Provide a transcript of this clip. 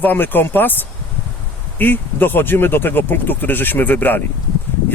Chowamy kompas i dochodzimy do tego punktu, który żeśmy wybrali.